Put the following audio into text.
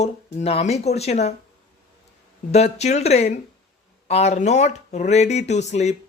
নামই করছে না। The children are not ready to sleep.